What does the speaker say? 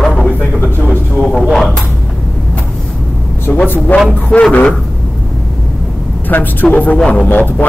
Remember, we think of the 2 as 2 over 1. So what's 1/4 times 2 over 1? We'll multiply.